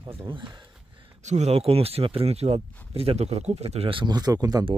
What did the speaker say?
Pardon. Súhra okolností ma prinútila pridať do kroku, pretože ja som bol celkom tam dole.